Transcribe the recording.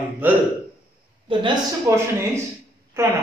The next portion is pronoun.